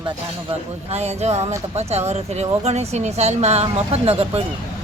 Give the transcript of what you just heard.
બધાનું બાપુ અહીંયા જો અમે તો 50 વર્ષથી 79ની સાલમાં મફતનગર પડ્યું.